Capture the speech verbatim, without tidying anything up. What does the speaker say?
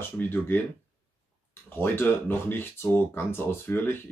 Video gehen. Heute noch nicht so ganz ausführlich.